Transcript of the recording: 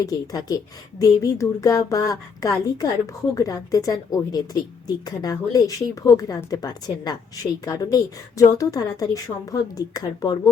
লেগেই থাকে। দেবী দুর্গা বা কালিকার ভোগ রাঁধতে চান অভিনেত্রী। দীক্ষা না হলে সেই ভোগ রাঁধতে পারছেন না। সেই কারণেই যত তাড়াতাড়ি সম্ভব দীক্ষার পর্ব।